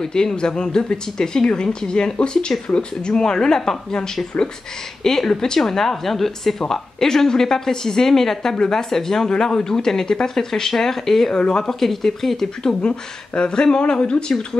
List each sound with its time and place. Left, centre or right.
0.0 s speech: left
5.0 s speech: centre
8.5 s speech: left
9.4 s speech: left; by 11.3 s centre
11.3 s speech: left
11.6 s speech: centre
12.8 s speech: left